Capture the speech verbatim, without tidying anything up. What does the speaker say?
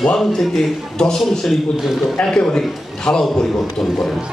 One থেকে দশম শ্রেণী পর্যন্ত একেবারে ঢালাও পরিবর্তন করেন।